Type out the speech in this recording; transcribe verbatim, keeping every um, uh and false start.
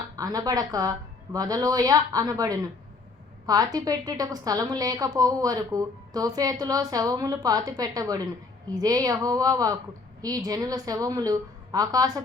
అనబడక వధలోయ అనబడును. పాతిపెట్టుటకు స్థలము లేకపోవు వరకు తోఫెతులో శవములు పాతిపెట్టబడును. ఇదే యెహోవా వాక్కు. ఈ జనుల శవములు ఆకాశ.